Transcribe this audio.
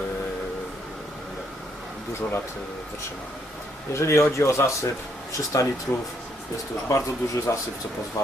Dużo lat wytrzyma. Jeżeli chodzi o zasyp, 300 litrów, jest to już bardzo duży zasyp, co pozwala.